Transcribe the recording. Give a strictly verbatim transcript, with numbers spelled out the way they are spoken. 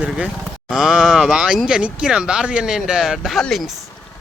இருக்கு. ஆ வா, இங்கே நிற்கிறேன் பாரதி அண்ணன் டார்லிங்ஸ்.